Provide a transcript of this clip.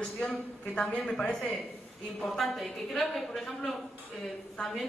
Cuestión que también me parece importante y que creo que, por ejemplo, también.